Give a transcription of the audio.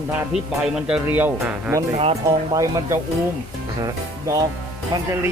ทาทิพย์ใบมันจะเรียว อ่าฮะ มณฑาทองใบมันจะอูม อ่าฮะ ดอกมันจะ